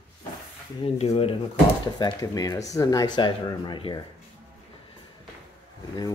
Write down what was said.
And do it in a cost-effective manner. This is a nice size room right here. And then